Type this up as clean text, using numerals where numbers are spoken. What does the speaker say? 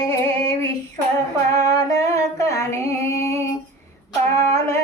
ವಿಶ್ವಪಾಲಕನೇ ಪಾಲ.